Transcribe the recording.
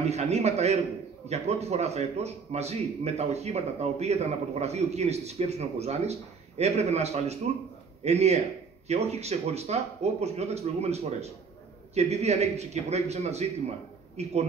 Μηχανήματα έργου για πρώτη φορά φέτος, μαζί με τα οχήματα τα οποία ήταν από το γραφείο κίνησης της ΠΕ Κοζάνης, έπρεπε να ασφαλιστούν ενιαία και όχι ξεχωριστά όπως γινόταν τις προηγούμενες φορές. Και επειδή ανέκυψε και προέκυψε ένα ζήτημα οικονομικό,